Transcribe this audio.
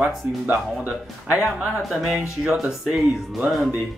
4 cilindros da Honda. A Yamaha também, XJ6, Lander,